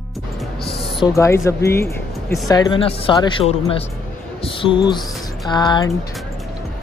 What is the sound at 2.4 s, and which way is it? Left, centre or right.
Speech, centre.